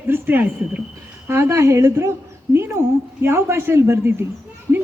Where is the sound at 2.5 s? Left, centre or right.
Right.